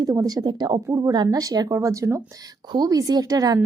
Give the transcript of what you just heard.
তোমাদের সাথে একটা অপূর্ব রান্না শেয়ার করবার জন্য। খুব ইজি একটা রান্না।